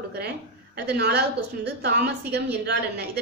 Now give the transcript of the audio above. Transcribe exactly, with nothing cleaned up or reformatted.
கொடுக்குறேன். அடுத்து நாலாவது கொஸ்டின் வந்து தாமசிகம் என்றால் என்ன?